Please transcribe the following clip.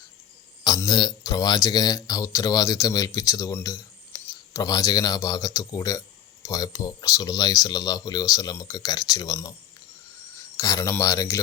അന്ന് പ്രവാചകനെ ആ ഉത്തരവാദിത്തം ഏൽപ്പിച്ചതുകൊണ്ട് പ്രവാചകൻ ആ ഭാഗത്ത് കൂടെ പോയപ്പോൾ റസൂലുള്ളാഹി സ്വല്ലല്ലാഹു അലൈഹി വസല്ലമക്ക് കരച്ചിൽ വന്നു. കാരണം ആരെങ്കിലും